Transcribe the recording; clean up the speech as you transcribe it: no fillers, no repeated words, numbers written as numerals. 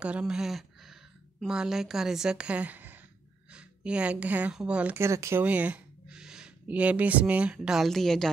करम है, मालिक का रिज़्क़ है। ये एग हैं उबाल के रखे हुए हैं, ये भी इसमें डाल दिए जाए।